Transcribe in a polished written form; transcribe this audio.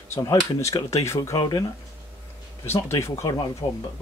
So I'm hoping it's got the default code in it. If it's not the default code, I might have a problem, but